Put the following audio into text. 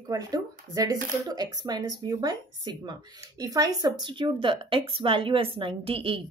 Equal to z is equal to x minus mu by sigma. If I substitute the x value as 98,